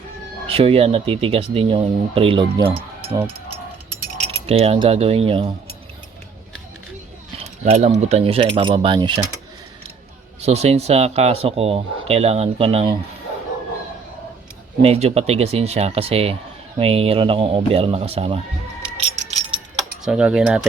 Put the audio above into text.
Sure yan, natitigas din yung preload nyo, no? Kaya ang gagawin nyo, lalambutan nyo siya, ibababa nyo siya. So since sa kaso ko, kailangan ko ng medyo patigasin siya kasi mayroon akong OBR na kasama. So gagawin natin,